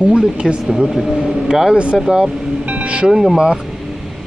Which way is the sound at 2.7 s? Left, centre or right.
Right.